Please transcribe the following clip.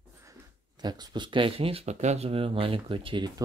Так, спускаясь вниз, показываю маленькую территорию.